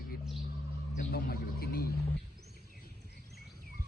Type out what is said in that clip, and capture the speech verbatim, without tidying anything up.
วิต จะต้องมาอยู่ที่นี่